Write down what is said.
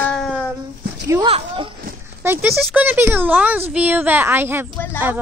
You are like, this is going to be the longest video that I have ever.